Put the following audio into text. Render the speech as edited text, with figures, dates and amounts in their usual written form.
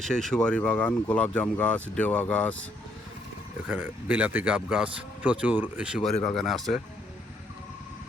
সেই সুপারি বাগান, গোলাপজাম গাছ, ডেওয়া গাছ, এখানে বিলাতি গাব গাছ প্রচুর এই সুপারি বাগানে আছে।